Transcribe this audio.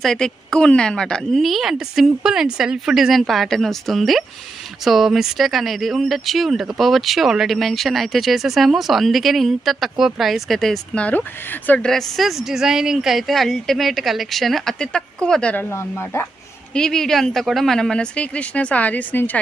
అయితే ఎక్కువ ఉన్నాయన్నమాట అన్నీ. అంటే simple and self design pattern వస్తుంది. సో మిస్టేక్ అనేది ఉండొచ్చు, ఉండకపోవచ్చు. ఆల్రెడీ మెన్షన్ అయితే చేసేసాము. సో అందుకని ఇంత తక్కువ ప్రైస్కి అయితే ఇస్తున్నారు. So dresses designing అయితే అల్టిమేట్ కలెక్షన్ అతి తక్కువ ధరల్లో అనమాట. ఈ వీడియో అంతా కూడా మనం మన శ్రీకృష్ణ సారీస్ నుంచి.